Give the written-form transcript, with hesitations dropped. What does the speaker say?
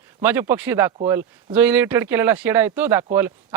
माझे पक्षी दाखवल, जो इलेक्टेड केलेला शेड आहे तो दाखवल.